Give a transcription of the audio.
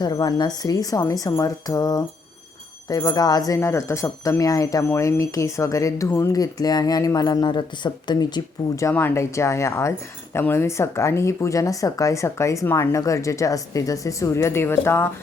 सर्वांना श्री स्वामी समर्थ. ते बघा, आज आहे ना रथसप्तमी आहे, त्यामुळे मी केस वगैरे धुवून घेतले आहे आणि मला ना रथसप्तमीची पूजा मांडायची आहे आज. त्यामुळे मी आणि ही पूजा ना सकाळी सकाळीच मांडणं गरजेचे असते. जसे सूर्यदेवता.